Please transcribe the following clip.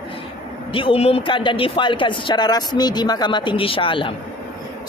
Diumumkan dan difailkan secara rasmi di Mahkamah Tinggi Shah Alam.